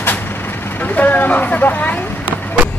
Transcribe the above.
Ito na naman.